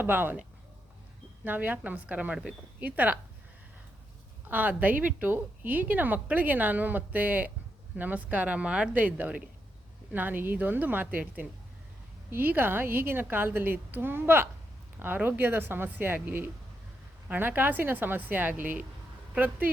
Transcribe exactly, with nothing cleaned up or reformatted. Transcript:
ಭಾವನೆ, ನಾವು ಯಾಕೆ ನಮಸ್ಕಾರ ಮಾಡಬೇಕು ಈ ಥರ. ದಯವಿಟ್ಟು ಈಗಿನ ಮಕ್ಕಳಿಗೆ ನಾನು ಮತ್ತೆ ನಮಸ್ಕಾರ ಮಾಡದೇ ಇದ್ದವರಿಗೆ ನಾನು ಇದೊಂದು ಮಾತು ಹೇಳ್ತೀನಿ. ಈಗ ಈಗಿನ ಕಾಲದಲ್ಲಿ ತುಂಬ ಆರೋಗ್ಯದ ಸಮಸ್ಯೆ ಆಗಲಿ, ಹಣಕಾಸಿನ ಸಮಸ್ಯೆ ಆಗಲಿ, ಪ್ರತಿ.